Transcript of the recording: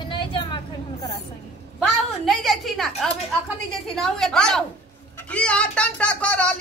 नहीं जाम अखन हुनकरा संगे। बाबू नहीं जैथिन अब अखन नहीं जैथिन, आहू एतै रहू। की अहाँ टंटा कऽ रहल?